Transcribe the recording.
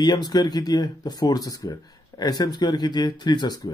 PM square किती आहे? तर फोरचं square. SM square किती आहे? थ्रीचा स्क्वेअर.